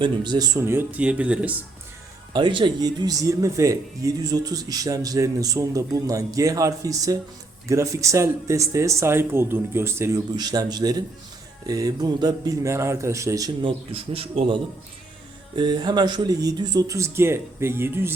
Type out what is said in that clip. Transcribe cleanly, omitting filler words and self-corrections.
Önümüze sunuyor diyebiliriz. Ayrıca 720 ve 730 işlemcilerinin sonunda bulunan G harfi ise grafiksel desteğe sahip olduğunu gösteriyor bu işlemcilerin. Bunu da bilmeyen arkadaşlar için not düşmüş olalım. Hemen şöyle 730G ve 700